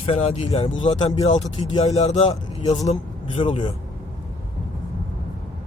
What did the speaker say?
Fena değil yani. Bu zaten 1.6 TDI'larda yazılım güzel oluyor.